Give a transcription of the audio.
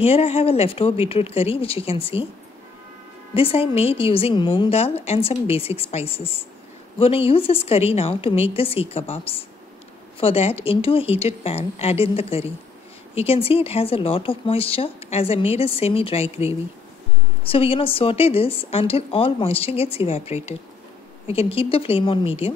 Here I have a leftover beetroot curry which you can see. This I made using moong dal and some basic spices. Gonna use this curry now to make the Seekh Kebabs. For that, into a heated pan, add in the curry. You can see it has a lot of moisture as I made a semi-dry gravy. So we're gonna saute this until all moisture gets evaporated. We can keep the flame on medium.